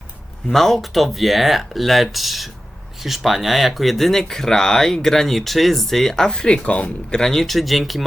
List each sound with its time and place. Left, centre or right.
0.4 s speech: centre; by 7.2 s left
7.2 s speech: centre